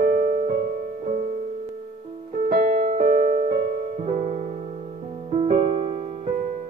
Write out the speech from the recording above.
(no speech)